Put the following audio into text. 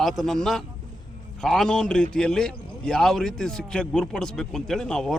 ಆತನನ್ನು ಕಾನೂನು ರೀತಿಯಲ್ಲಿ ಯಾವ ರೀತಿ ಶಿಕ್ಷೆಗೆ ಗುರುಪಡಿಸಬೇಕು ಅಂತೇಳಿ ನಾವು.